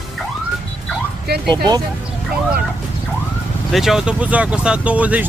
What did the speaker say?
For both? Deci autobuzul a costat 20.